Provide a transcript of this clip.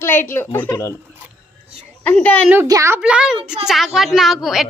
లైట్లు. 3 తులాలు. అంతే, నువ్వు గ్యాప్ లా చాక్వాట్ నాకు.